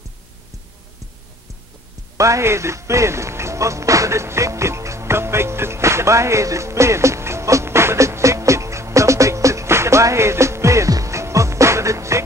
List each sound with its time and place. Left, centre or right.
2.1 s music: right